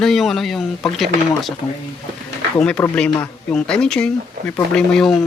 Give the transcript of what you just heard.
Ano yung pag-check niyo mga sir kung may problema yung timing chain, may problema yung